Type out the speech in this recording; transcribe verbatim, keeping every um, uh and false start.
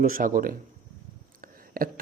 সাগরে। একটা।